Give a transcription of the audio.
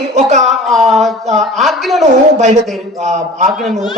ఒక ఆజ్ఞను బయలుదేరి ఆజ్ఞను.